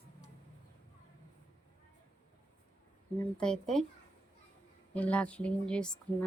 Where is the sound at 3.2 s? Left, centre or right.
Centre.